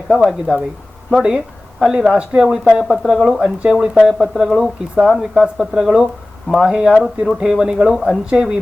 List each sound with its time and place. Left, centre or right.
0.1 s speech: centre